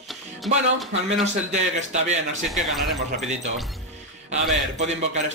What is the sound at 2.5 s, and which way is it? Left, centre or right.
Speech, centre.